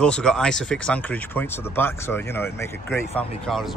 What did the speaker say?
Also got Isofix anchorage points at the back, so you know, it'd make a great family car as